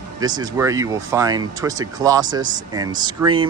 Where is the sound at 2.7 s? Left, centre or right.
Centre.